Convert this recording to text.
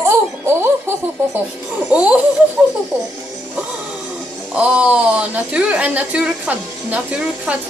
Oh, oh, oh, oh, oh, oh, oh. Oh, natuurlijk. En natuurlijk gaat.